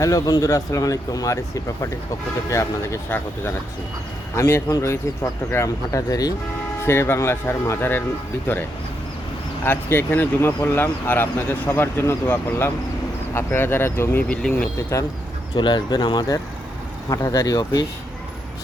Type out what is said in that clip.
Hello বন্ধুরা, আসসালামু আলাইকুম। আরএসসি প্রপার্টির পক্ষ থেকে আপনাদেরকে স্বাগত জানাচ্ছি। আমি এখন রয়েছি চট্টগ্রাম হাটহাজারী শেরে বাংলা শাহর মাজারের ভিতরে। আজকে এখানে জুমা পড়লাম আর আপনাদের সবার জন্য দোয়া করলাম। আপনারা যারা জমি বিল্ডিং নিতে চান চলে আসবেন আমাদের হাটহাজারী অফিস।